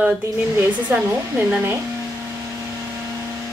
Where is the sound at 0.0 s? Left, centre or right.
Right.